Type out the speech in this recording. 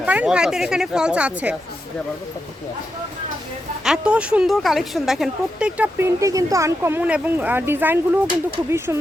পারেন, ভাইদের এখানে ফলস আছে। এত সুন্দর কালেকশন দেখেন, প্রত্যেকটা প্রিন্টই কিন্তু আনকমন এবং ডিজাইনগুলোও কিন্তু খুবই সুন্দর।